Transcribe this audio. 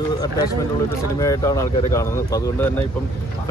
Attachment ഉള്ള ഒരു സിനിമയായിട്ടാണ് ആൾക്കാർ കാണുന്നത്. അപ്പോൾ അതുകൊണ്ട് തന്നെ ഇപ്പം.